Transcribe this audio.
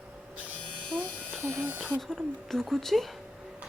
어? 저 사람 누구지?